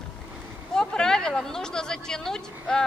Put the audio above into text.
По правилам нужно затянуть.